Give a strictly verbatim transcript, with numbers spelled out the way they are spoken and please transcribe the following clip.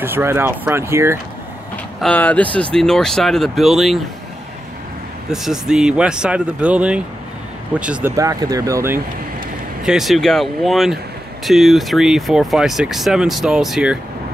Just right out front here. Uh, this is the north side of the building. This is the west side of the building, which is the back of their building. Okay, so you've got one, two, three, four, five, six, seven stalls here.